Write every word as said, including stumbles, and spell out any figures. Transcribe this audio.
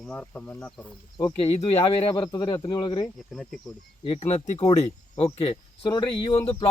Kumar Thammanna Karauli. Okay, ಇದು ಯಾವ area ಬರ್ತದ್ರಿ ಅಥಣಿ ಒಳಗ್ರಿ? ಏಕನತ್ತಿ ಕೋಡಿ. ಏಕನತ್ತಿ ಕೋಡಿ. ಓಕೆ, ಸೊ ನೋಡ್ರಿ, ಈ ಒಂದು.